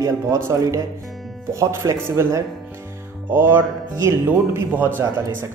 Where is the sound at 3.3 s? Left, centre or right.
Right.